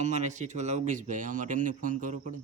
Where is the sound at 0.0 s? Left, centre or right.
Right.